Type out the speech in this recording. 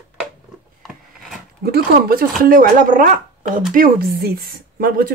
قلت لكم بغيتو تخليوه على برا غبيوه بالزيت، ما بغيتو.